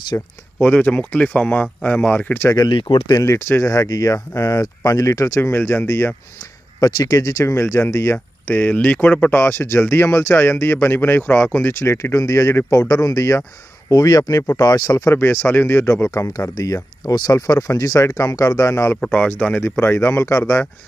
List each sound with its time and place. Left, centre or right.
0.1 s speech: left
0.6 s speech: left
2.7 s speech: left
3.1 s speech: left
6.8 s speech: left
8.5 s speech: left
15.1 s speech: left
19.1 s speech: centre
19.8 s speech: left